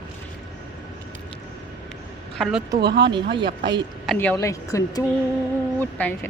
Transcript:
คันรถตู้เฮานี่เฮาเหยียบไปอันเดียวเลยขึ้นจูดไป